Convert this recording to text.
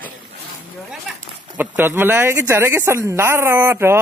Pedhot meneh iki jare iki senar waduh.